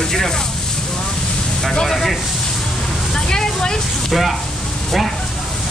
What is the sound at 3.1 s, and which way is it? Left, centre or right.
Speech, centre.